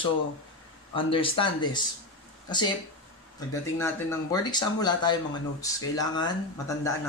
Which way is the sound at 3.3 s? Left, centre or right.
Centre.